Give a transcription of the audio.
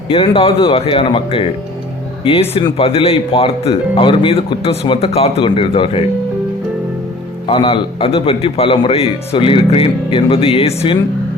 இரண்டாவது வகையான மக்கள் இயேசுவின் பதிலை பார்த்து அவர் மீது குற்றம் சுமத்த காத்து கொண்டிருந்தவர்கள். ஆனால் அது பற்றி பல முறை சொல்லியிருக்கிறேன் என்பது இயேசுவின்